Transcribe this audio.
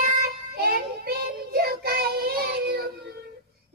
N പിഞ്ചു കയ്യിലും.